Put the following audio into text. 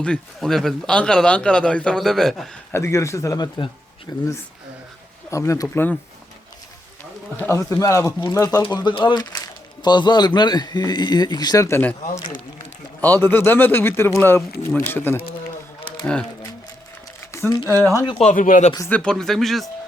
Oldu. Oldu efendim. Ankara'da, Ankara'da, İstanbul'da be. Hadi görüşürüz, selametle. Hoş geldiniz. Abiyle toplanın. Abi merhaba. Bunlar sağlık olduk alın. Fazla alın. Bunlar ikişer tane. Al dedik demedik bitir bunlar. İkişer tane. He. Sizin hangi kuaför burada? Siz de pormisekmişiz.